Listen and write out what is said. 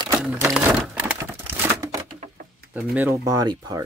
And then the middle body part.